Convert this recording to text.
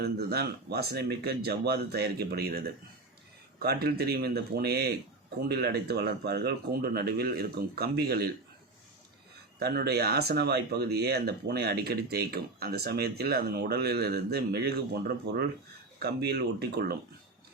தான் வாசனை மிக்க ஜவ்வாது தயாரிக்கப்படுகிறது. காட்டில் தெரியும் இந்த பூனையை கூண்டில் அடைத்து வளர்ப்பார்கள். கூண்டு நடுவில் இருக்கும் கம்பிகளில் தன்னுடைய ஆசனவாய் பகுதியை அந்த பூனை அடிக்கடி தேய்க்கும். அந்த சமயத்தில் அதன் உடலிலிருந்து மெழுகு போன்ற பொருள் கம்பியில் ஒட்டிக்கொள்ளும்.